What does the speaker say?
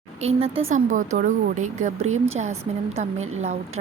ഇന്നത്തെ സംഭവത്തോടു കൂടി ഗബ്രിയും ജാസ്മിനും തമ്മിൽ ലവ്.